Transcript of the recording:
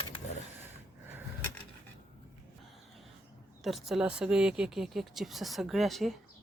तर चला, सगळे एक एक एक एक चिप्स सगळे असे.